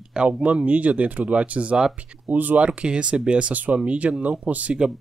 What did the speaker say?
Alguma mídia dentro do WhatsApp, o usuário que receber essa sua mídia não consiga